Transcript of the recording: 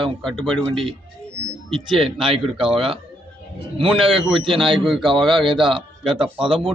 కట్టుబడి ఉండి ఇచ్చే నాయకుడు కావాలా, 3 నెలలకు వచ్చే నాయకుడు కావాలా, లేదా గత 13